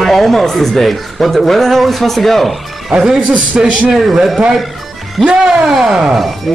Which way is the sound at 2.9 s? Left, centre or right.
Centre.